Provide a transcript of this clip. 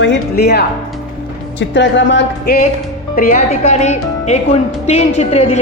वहीत लिहा. चित्र क्रमांक 1. तर या ठिकाणी एकूण 3 चित्रे दिली.